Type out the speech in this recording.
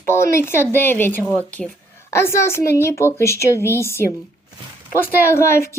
Сповниться 9 років, а зараз мені поки що 8. Просто я граю в